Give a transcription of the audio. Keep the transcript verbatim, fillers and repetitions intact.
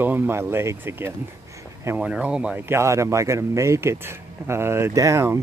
Feeling my legs again and wondering, oh my God, am I gonna make it uh, down?